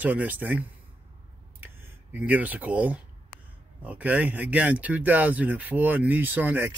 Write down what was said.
On this thing, you can give us a call. Okay, again, 2004 Nissan